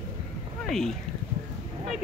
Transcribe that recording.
Hi.